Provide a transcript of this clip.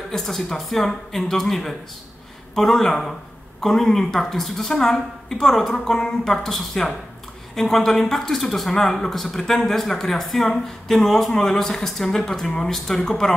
Esta situación en dos niveles. Por un lado, con un impacto institucional y por otro, con un impacto social. En cuanto al impacto institucional, lo que se pretende es la creación de nuevos modelos de gestión del patrimonio histórico para